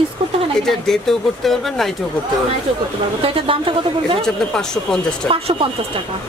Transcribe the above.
Use করতে হয় না? এটা ডেতেও করতে পারবেন, নাইটেও করতে পারবেন। নাইটেও করতে পারবো। তো এটার দামটা কত পড়বে? এটা হচ্ছে আপনার 550 টাকা। 550 টাকা।